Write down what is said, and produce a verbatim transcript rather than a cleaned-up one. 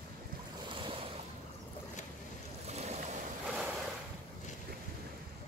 (no speech)